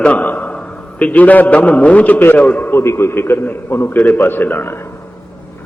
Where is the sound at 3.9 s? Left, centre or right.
Left.